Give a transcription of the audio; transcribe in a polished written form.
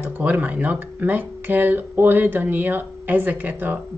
A kormánynak meg kell oldania ezeket a